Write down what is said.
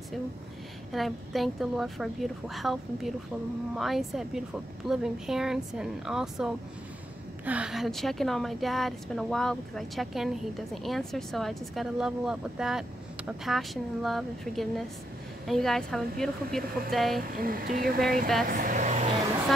To. And I thank the Lord for a beautiful health and beautiful mindset, beautiful living parents, and also I gotta check in on my dad. It's been a while because I check in, he doesn't answer, so I just gotta level up with that, with passion and love and forgiveness. And you guys have a beautiful, beautiful day, and do your very best. And the sun